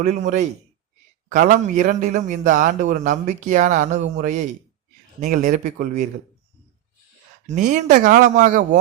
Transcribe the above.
தொழில்முறை களம் இரண்டிலும் இந்த ஆண்டு ஒரு நம்பிக்கையான அணுகுமுறையை நீங்கள் நிரப்பிக்கொள்வீர்கள். நீண்ட காலமாக.